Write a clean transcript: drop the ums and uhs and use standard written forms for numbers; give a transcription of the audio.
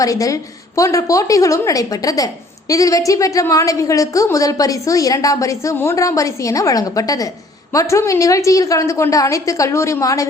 வரைதல் போன்ற போட்டிகளும் நடைபெற்றது. இதில் வெற்றி பெற்ற மாணவிகளுக்கு முதல் பரிசு, இரண்டாம் பரிசு, மூன்றாம் பரிசு என வழங்கப்பட்டது. மற்றும் இந்நிகழ்ச்சியில் கலந்து கொண்ட அனைத்து கல்லூரி மாணவி.